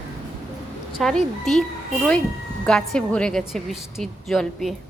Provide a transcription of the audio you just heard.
চারিদিক পুরোই গাছে ভরে গেছে বৃষ্টির জল পেয়ে।